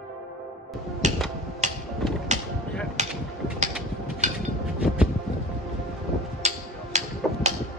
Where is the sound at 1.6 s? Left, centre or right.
Right.